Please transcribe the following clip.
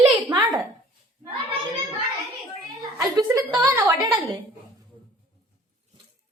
ಇಲ್ಲೇ ಐತ್ ಮಾಡ. ಅಲ್ಲಿ ಬಿಸಿಲಿತ್ತವ, ನಾವು ಅಡ್ಡಾಡಲ್ಲಿ.